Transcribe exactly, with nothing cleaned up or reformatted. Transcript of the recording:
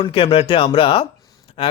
ক্যামেরাতে আমরা।